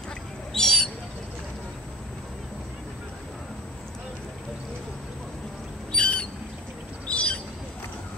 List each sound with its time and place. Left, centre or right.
0.5 s a sound: centre
5.9 s bird: centre
7.1 s squawk: centre